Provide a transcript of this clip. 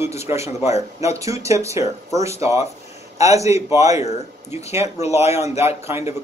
Discretion of the buyer. Now, two tips here. First off, as a buyer, you can't rely on that kind of a